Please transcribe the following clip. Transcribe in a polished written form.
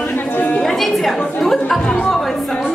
Глядзіце, тут атрымоўваецца у.